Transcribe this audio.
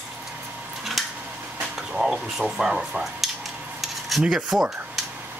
Because all of them so far are fine. And you get 4.